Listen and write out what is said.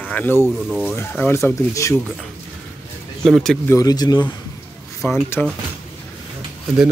No, no, no. I want something with sugar. Let me take the original Fanta. And then